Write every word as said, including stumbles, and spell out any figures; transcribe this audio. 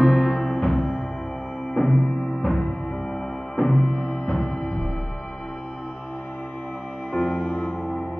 (no speech)